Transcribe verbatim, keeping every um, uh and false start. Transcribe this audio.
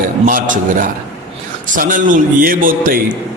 மாற்றுகிறார். சணல் நூல் ஏபோத்தை.